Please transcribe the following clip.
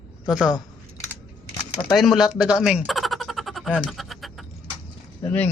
Ito. Patayin mo lahat daga, Ming. Yan. Yan, Ming.